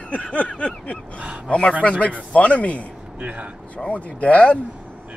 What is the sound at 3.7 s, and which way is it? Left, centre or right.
Speech, left.